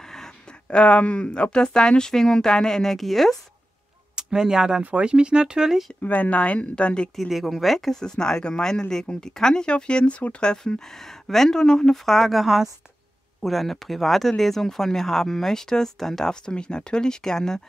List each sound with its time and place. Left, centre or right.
0.7 s speech: left; by 3.3 s centre
4.1 s speech: centre
6.0 s a woman's voice: left
7.2 s speech: centre
16.4 s speech: centre